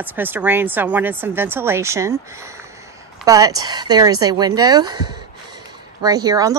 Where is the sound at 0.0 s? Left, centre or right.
Centre.